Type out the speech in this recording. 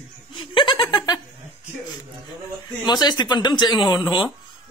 Masa wis dipendem jek ngono.